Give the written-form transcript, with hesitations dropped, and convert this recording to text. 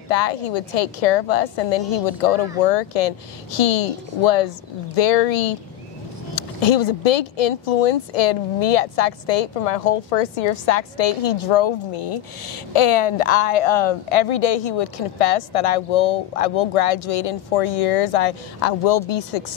That he would take care of us, and then he would go to work, and he was a big influence in me at Sac State. For my whole first year of Sac State, he drove me, and I every day he would confess that I will graduate in 4 years. I will be